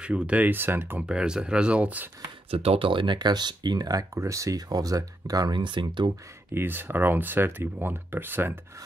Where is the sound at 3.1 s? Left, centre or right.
Right.